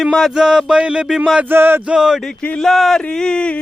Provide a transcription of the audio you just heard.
माझ बैल बी माझ जोडी खिलारी.